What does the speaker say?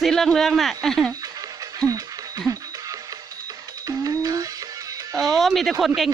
สีเหลืองๆ น่ะ โอ้ มีแต่คนเ